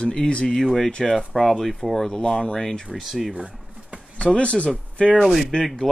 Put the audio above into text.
An EzUHF probably for the long range receiver. So this is a fairly big